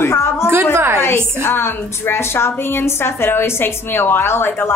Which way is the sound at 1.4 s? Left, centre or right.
Left.